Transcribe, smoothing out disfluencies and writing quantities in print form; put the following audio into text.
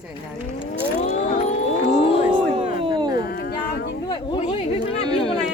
โอ้ ยาวจริงด้วยอุ้ยข้างหน้าพิวอะไร